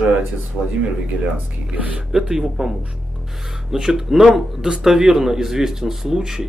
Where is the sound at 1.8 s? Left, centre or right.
Right.